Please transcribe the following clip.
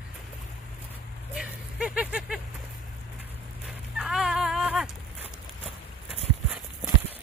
Ah!